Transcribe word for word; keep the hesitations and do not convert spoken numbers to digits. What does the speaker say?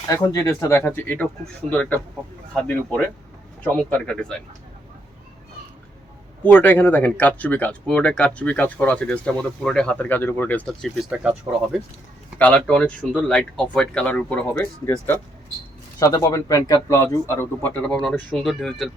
এখন যে ড্রেসটা দেখাচ্ছি, এটাও খুব সুন্দর একটা খাদির উপরে চমৎকার একটা ডিজাইন। পুরোটা এখানে দেখেন কারচুপি কাজ, পুরোটা কারচুপি কাজ করা আছে ড্রেসটার মধ্যে। পুরোটা হাতের কাজের উপরে ড্রেসটা থ্রি পিসটা কাজ করা হবে। কালারটা অনেক সুন্দর, light off white কালারের উপরে হবে ড্রেসটা। সাথে পাবেন প্যান্ট কাট প্লাজো, আর দুপাট্টাটা পাবেন অনেক সুন্দর ডিজিটাল।